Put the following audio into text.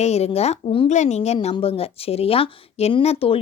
இருங்க. உங்களை நீங்கள் நம்புங்க, சரியா? என்ன தோல்வி.